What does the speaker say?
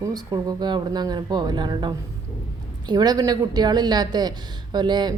സ്കൂൾക്കൊക്കെ അവിടെ നിന്ന് അങ്ങനെ പോകലാണ് കേട്ടോ. ഇവിടെ പിന്നെ കുട്ടികളില്ലാത്ത പോലെ.